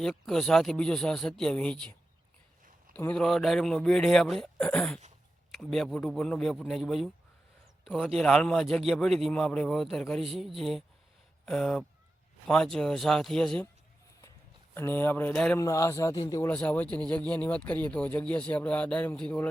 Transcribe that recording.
એક સાથે બીજો સાહ 27 ઇંચ. તો મિત્રો, ડાયરમનો બેડ છે આપણે 2 ફૂટ ઉપરનો, 2 ફૂટની આજુબાજુ. તો અત્યારે હાલમાં જગ્યા પડી હતી, એમાં આપણે વાવેતર કરી છે, જે 5 સાહ થયા છે. અને આપણે ડાયરમના આ સાહથી તે ઓલા સાહ વચ્ચેની જગ્યાની વાત કરીએ તો જગ્યા છે આપણે આ ડાયરમથી ઓલા.